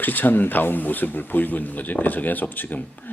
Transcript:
크리스찬다운 모습을 보이고 있는 거지. 그래서 계속 지금.